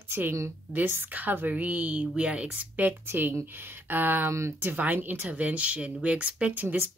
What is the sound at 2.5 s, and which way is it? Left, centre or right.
Speech, right.